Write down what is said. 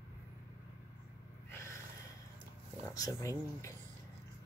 That's a ring.